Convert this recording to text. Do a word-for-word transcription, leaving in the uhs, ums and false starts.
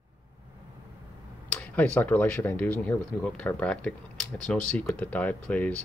Hi, it's Doctor Elisha Van Dusen here with New Hope Chiropractic. It's no secret that diet plays